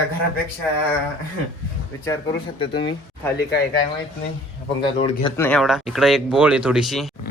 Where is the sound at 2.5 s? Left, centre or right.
Centre.